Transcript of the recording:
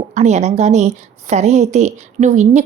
అని అనగానే, సరే అయితే నువ్వు ఇన్ని